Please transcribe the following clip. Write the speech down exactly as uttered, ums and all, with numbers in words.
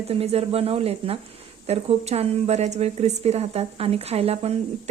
तुम्ही जर बनवलेत ना तर खूप छान बऱ्याच वेळ क्रिस्पी राहतात आणि खायला पण.